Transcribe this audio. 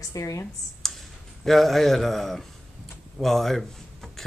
Experience? Yeah, I had, well, I